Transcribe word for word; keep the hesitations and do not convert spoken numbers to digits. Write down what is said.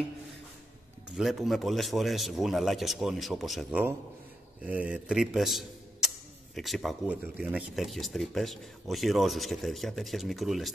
Βλέπουμε πολλές φορές βουναλάκια σκόνης όπως εδώ, ε, τρύπες, εξυπακούεται ότι αν έχει τέτοιες τρύπες, όχι ρόζους και τέτοια, τέτοιες μικρούλες.